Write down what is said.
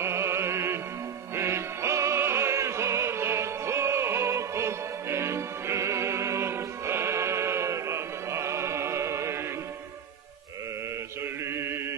Dem Kaiser der Zukunft, dem Fürsten am Rhein. Es